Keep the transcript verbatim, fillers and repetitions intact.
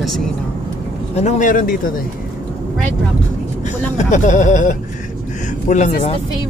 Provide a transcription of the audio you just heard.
Casino. Anong meron dito, tay? Red Rock. Pulang Rock. This is Pulang rock? the favorite.